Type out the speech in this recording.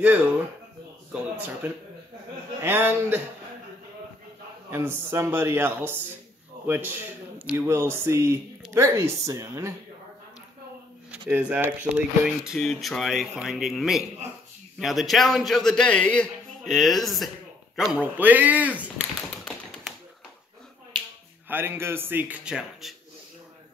You, Golden Serpent, and somebody else, which you will see very soon, is actually going to try finding me. Now the challenge of the day is, drumroll please, hide and go seek challenge.